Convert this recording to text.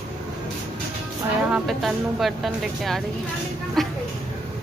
और यहाँ पे तन्नू बर्तन लेके आ रही है।